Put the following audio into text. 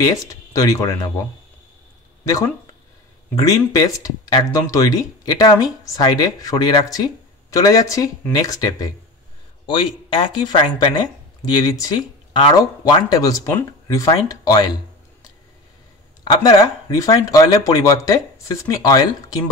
Paste তৈরি করে নেব। দেখুন, গ্রিন পেস্ট একদম তৈরি। এটা আমি সাইডে সরিয়ে রাখছি। চলে যাচ্ছি নেক্সট স্টেপে। ওই একই ফ্রাইং প্যানে দিয়ে দিচ্ছি আরও 1 table spoon refined oil. আপনারা রিফাইন্ড অয়েলের পরিবর্তে সিসমি অয়েল কিংবা